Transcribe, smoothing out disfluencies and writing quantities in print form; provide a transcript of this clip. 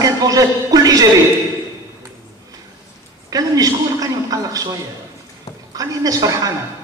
كانت موجودة كل إيجابية. كلمني شكون قال لي مقلق شوية، قال لي الناس فرحانة.